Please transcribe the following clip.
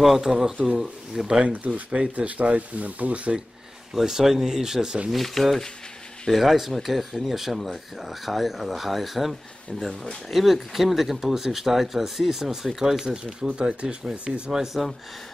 ווארט האב איך דא געברענגט דא, שפעטער שטייט אין דעם פסוק לא תונו איש את עמיתו ויראתם אלקיכם כי אני השם אלקיכם, אין דעם איבערקומענדיגן פסוק שטייט ועשיתם את חוקותי ואת משפטי תשמרו ועשיתם אותם.